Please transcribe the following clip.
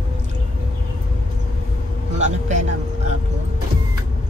Mulane ben aku.